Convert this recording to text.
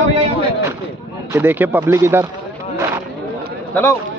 ये देखिए पब्लिक इधर। चलो।